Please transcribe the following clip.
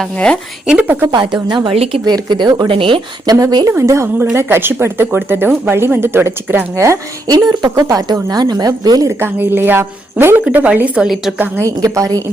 இந்த பக்கம் பார்த்தோம்னா வள்ளிக்கு வேர்க்குது. உடனே நம்ம வேலு வந்து அவங்களோட கட்சி படுத்து கொடுத்ததும் வள்ளி வந்து தொடச்சிக்கிறாங்க. இன்னொரு பக்கம் பார்த்தோம்னா நம்ம வேலு இருக்காங்க இல்லையா, வேலுக்கிட்ட வள்ளி சொல்லிட்டு இருக்காங்க, இங்க பாரு,